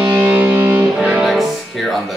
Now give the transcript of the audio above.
Your index here on the